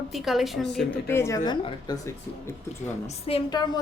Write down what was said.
Collection কিন্তু পেয়ে যাবেন। আরেকটা আছে একটু একটু ঝুলানো। সেমটার।